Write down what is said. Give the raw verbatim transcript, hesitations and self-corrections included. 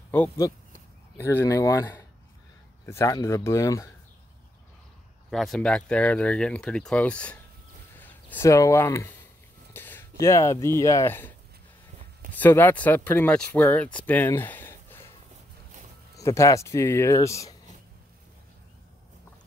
Oh, look, here's a new one. It's out into the bloom. Got some back there. They're getting pretty close. So, um, yeah, the, uh, so that's uh, pretty much where it's been the past few years.